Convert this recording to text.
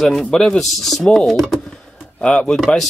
And whatever's small would basically